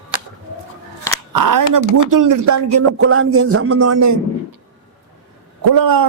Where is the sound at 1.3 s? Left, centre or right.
Right.